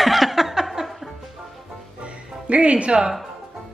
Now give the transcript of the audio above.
Grincio!